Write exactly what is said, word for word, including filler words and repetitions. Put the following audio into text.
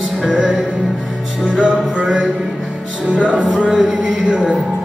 Hey, should I pray? Should I pray? Yeah.